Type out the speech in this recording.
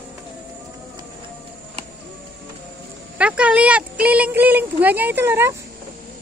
Rafka lihat keliling-keliling bunganya itu loh, Raf.